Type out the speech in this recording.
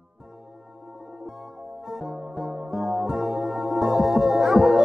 (no speech)